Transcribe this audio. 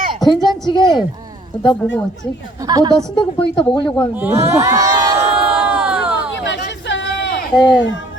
된장찌개. 나 뭐 먹었지? 나 순대국밥 이따 먹으려고 하는데. 불고기 맛있어요. 네.